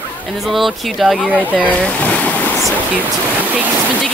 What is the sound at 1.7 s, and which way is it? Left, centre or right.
Boat, centre.